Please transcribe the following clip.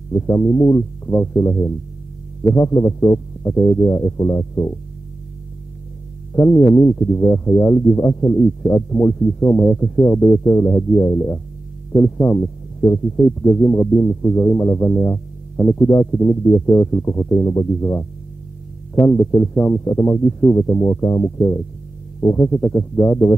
ושם ממול כבר שלהם. וכך לבסוף אתה יודע איפה לעצור. כאן מימין, כדברי החייל, גבעה סלעית שעד תמול שלשום היה קשה הרבה יותר להגיע אליה. תל שמס, שרסיסי פגזים רבים מפוזרים על אבניה, הנקודה הקדמית ביותר של כוחותינו בגזרה. כאן בתל שמס אתה מרגיש שוב את המועקה המוכרת. רוכש את הקסדה, דורך.